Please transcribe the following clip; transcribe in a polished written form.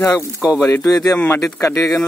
ক'ব পাৰি। এইটো এতিয়া মাটিত কাটি কেনে।